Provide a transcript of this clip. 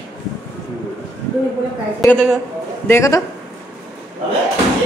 देखो देखो देखो तो।